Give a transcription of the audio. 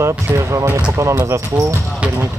Przyjeżdża na niepokonany zespół Piernik.